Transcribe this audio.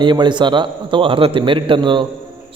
ನಿಯಮಾವಳಿ ಸಾರ ಅಥವಾ ಅರ್ಹತೆ, ಮೆರಿಟನ್ನು.